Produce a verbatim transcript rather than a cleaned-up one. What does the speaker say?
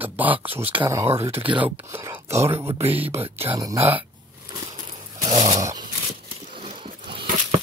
The box was kinda harder to get open than I thought it would be, but kinda not. Uh,